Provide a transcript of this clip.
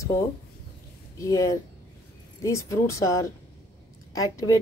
So here these fruits are activate.